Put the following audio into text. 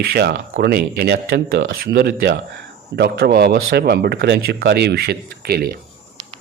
ईशा कुरणे यांनी अत्यंत सुंदररित्या डॉक्टर बाबासाहेब आंबेडकर यांचे कार्य विशद केले.